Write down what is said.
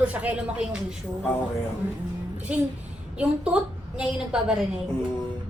Siya kaya lumaki yung issue. Ah, okay. Kasi yung tooth niya yung nagpaparinig.